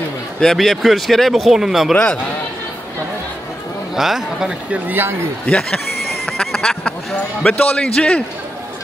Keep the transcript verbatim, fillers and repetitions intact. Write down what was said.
Ya bu yeb ko'rish kerak bu xonimdan, брат. Ha? Apani keldi yangi. Ya. Bitta olingchi.